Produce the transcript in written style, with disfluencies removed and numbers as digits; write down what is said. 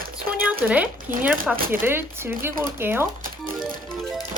소녀들의 비밀 파티를 즐기고 올게요.